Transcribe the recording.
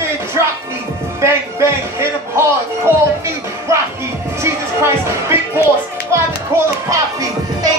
Drop me. Bang, bang, hit him hard, call me Rocky. Jesus Christ, big boss, find the corner poppy. Ain't